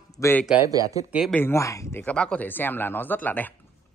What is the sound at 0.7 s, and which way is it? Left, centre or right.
Speech, right.